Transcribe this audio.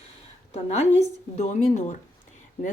Тональність до мінор. Не